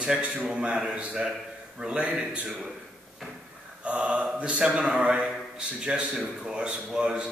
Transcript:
Textual matters that related to it. The seminar I suggested, of course, was